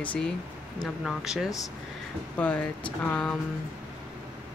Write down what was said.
And obnoxious, but.